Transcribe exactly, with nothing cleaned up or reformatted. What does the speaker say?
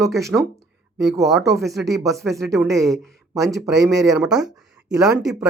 Location మీకు auto facility, bus facility ఉండే మంచి ప్రైమ్ ఏరియా అనమాట. ఇలాంటి.